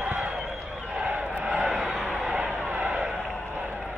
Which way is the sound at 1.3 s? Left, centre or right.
Right.